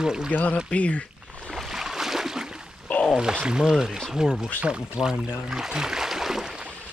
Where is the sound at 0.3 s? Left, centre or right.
Left.